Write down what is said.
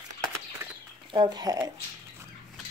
Okay.